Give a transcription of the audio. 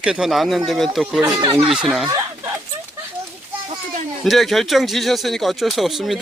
이렇게 더 놨는데 왜 또 그걸 옮기시나? 이제 결정 지으셨으니까 어쩔 수 없습니다.